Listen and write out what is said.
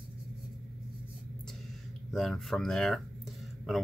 Then from there, I'm going to